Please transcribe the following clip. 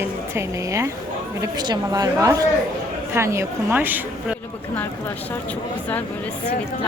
50 TL'ye böyle pijamalar var. Penye kumaş. Böyle bakın arkadaşlar, çok güzel böyle sivitler.